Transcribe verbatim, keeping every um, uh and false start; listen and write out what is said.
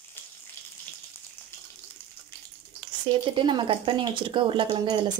சேர்த்துட்டு நம்ம கட் பண்ணி வச்சுருக்க உருளைக்கிழங்கு இதில்.